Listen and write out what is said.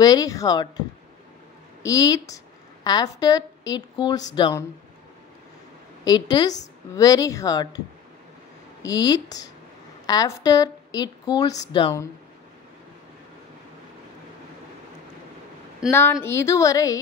Very hot. Eat after it cools down. It is very hot. Eat after it cools down. நான் இதுவரை.